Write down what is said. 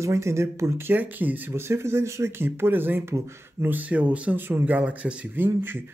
Vocês vão entender por que é que, se você fizer isso aqui, por exemplo, no seu Samsung Galaxy S20,